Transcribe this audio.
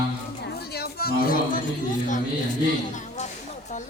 มาร่วมในพิธีในวันนี้อย่างยิ่ง